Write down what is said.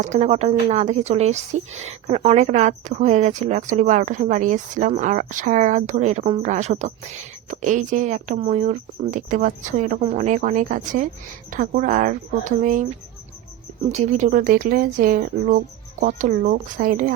পাঁচটা না কটা না দেখে চলে এসেছি, কারণ অনেক রাত হয়ে গেছিলো। অ্যাকচুয়ালি 12টার সময় বাড়ি এসেছিলাম, আর সারা রাত ধরে এরকম রাস হতো। তো এই যে একটা ময়ূর দেখতে পাচ্ছ, এরকম অনেক অনেক আছে ঠাকুর। আর প্রথমেই যে ভিডিওগুলো দেখলে যে লোক, কত লোক সাইডে।